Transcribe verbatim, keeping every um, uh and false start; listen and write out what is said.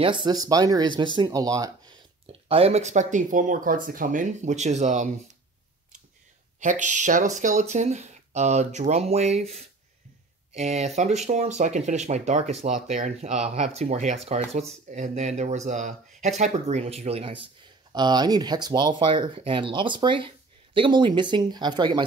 Yes, this binder is missing a lot. I am expecting four more cards to come in, which is um, Hex Shadow Skeleton, uh, Drum Wave, and Thunderstorm, so I can finish my darkest lot there and uh, have two more Chaos cards. What's and then there was a uh, Hex Hyper Green, which is really nice. Uh, I need Hex Wildfire and Lava Spray. I think I'm only missing, after I get my